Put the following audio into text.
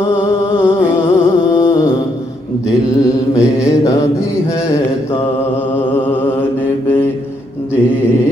दिल मेरा भी है तालिब।